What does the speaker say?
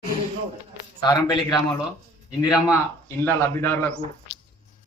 సారంపల్లి గ్రామంలో ఇందిరమ్మ ఇండ్ల లబ్ధిదారులకు.